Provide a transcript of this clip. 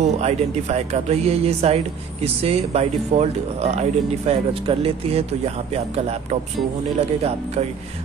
Identify कर रही है ये साइड, इससे by default identify अगर कर लेती है तो यहाँ पे आपका लैपटॉप शो होने लगेगा, आपका।